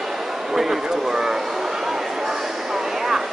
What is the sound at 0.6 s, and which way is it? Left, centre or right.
Speech, centre.